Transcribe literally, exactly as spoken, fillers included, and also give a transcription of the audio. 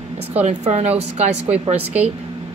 It's called Inferno Skyscraper Escape.